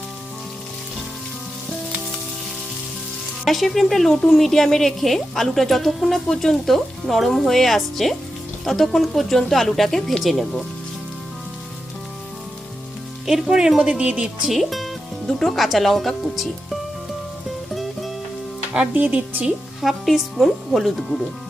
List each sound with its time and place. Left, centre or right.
3.4 s a woman's voice: centre
13.2 s speech: centre
14.4 s a woman's voice: centre
18.9 s speech: right
19.8 s a woman's voice: centre